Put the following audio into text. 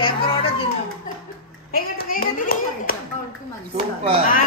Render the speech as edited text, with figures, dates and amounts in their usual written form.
പേപ്പറോടെ തിന്നും. കൈകെട്ട്, കൈകെട്ട്, കൈകെട്ട്. സൂപ്പർ.